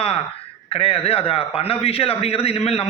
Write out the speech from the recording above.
கிடையாது. அது அன்அஃபிஷியல் அப்படிங்கிறது இனிமேல் நம்ம.